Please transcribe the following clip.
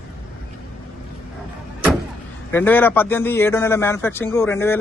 2018 7వ నెల మ్యానుఫ్యాక్చరింగ్, రెండు వేల.